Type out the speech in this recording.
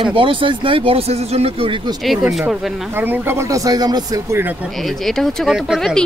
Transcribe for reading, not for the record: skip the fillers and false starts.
বড় সাইজ নাই, বড় সাইজের জন্য কেউ রিকোয়েস্ট করবেন না, কারণ উল্টাপাল্টা সাইজ আমরা সেল করি না কখনোই। এই যে এটা হচ্ছে কত পড়বে?